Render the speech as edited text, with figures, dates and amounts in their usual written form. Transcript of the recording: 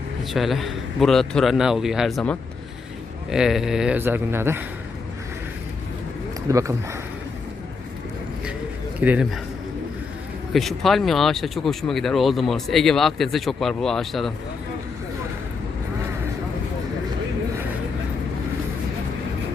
Şöyle. Burada törenler oluyor her zaman. Özel günlerde. Hadi bakalım. Gidelim. Bakın şu palmiye ağaçlar çok hoşuma gider. Oldum orası. Ege ve Akdeniz'de çok var bu ağaçlardan.